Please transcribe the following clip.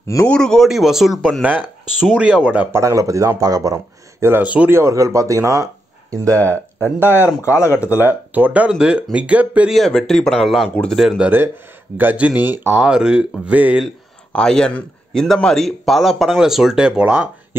100 கோடி வசூல் பண்ண சூர்யாவோட படங்களை பற்றி தான் பார்க்க போகிறோம். இதில் சூர்யா அவர்கள் பார்த்தீங்கன்னா இந்த 2000 காலகட்டத்தில் தொடர்ந்து மிகப்பெரிய வெற்றி படங்கள்லாம் கொடுத்துட்டே இருந்தார். கஜினி, ஆறு, வேல், அயன் இந்த மாதிரி பல படங்களை சொல்லிட்டே போகலாம்.